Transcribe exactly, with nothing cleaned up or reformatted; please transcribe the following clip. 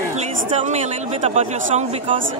Please tell me a little bit about your song, because